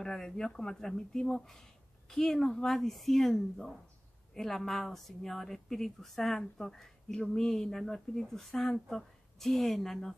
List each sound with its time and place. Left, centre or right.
0.0 s speech: centre